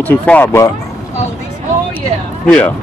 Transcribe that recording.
Too far, but Oh yeah. Yeah.